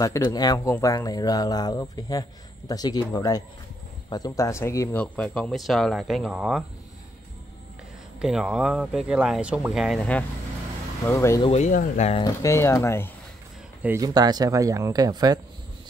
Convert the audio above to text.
Và cái đường out con van này RL quý vị ha, chúng ta sẽ ghim vào đây và chúng ta sẽ ghim ngược về con mixer là cái line số 12 này ha. Và quý vị lưu ý là cái này thì chúng ta sẽ phải dặn cái effect.